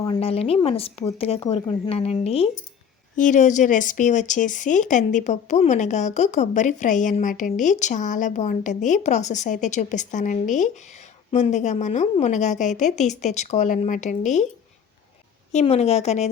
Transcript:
బాగుండాలని మనస్ఫూర్తిగా కోరుకుంటున్నానండి. ఈరోజు రెసిపీ వచ్చేసి కందిపప్పు మునగాకు కొబ్బరి ఫ్రై అనమాట అండి. చాలా బాగుంటుంది. ప్రాసెస్ అయితే చూపిస్తానండి. ముందుగా మనం మునగాకు అయితే తీసి తెచ్చుకోవాలన్నమాట అండి. ఈ మునగాకు అనేది